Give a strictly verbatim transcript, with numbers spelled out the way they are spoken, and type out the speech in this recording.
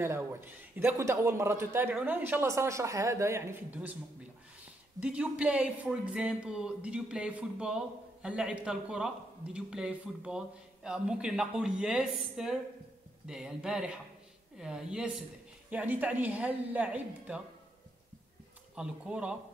الأول. إذا كنت أول مرة تتابعنا، إن شاء الله سنشرح هذا يعني في الدروس المقبلة. Did you play, for example, did you play football؟ هل لعبت الكرة؟ Did you play football؟ ممكن نقول yesterday، البارحة. Yesterday يعني تعني هل لعبت الكرة.